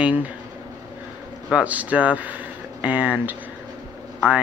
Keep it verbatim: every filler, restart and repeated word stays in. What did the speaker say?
About stuff, and I.